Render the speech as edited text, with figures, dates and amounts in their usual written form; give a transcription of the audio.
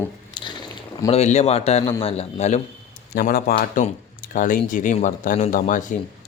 നമ്മൾ വലിയ പാട്ടുകാരനൊന്നുമല്ല, എന്നാലും നമ്മളെ പാട്ടും കളിയും ചിരിയും വർത്താനവും തമാശയും.